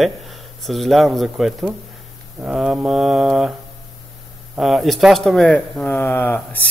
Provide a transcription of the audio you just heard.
Съжалявам за което. Ама изпращаме.